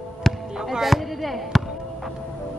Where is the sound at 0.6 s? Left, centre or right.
Centre.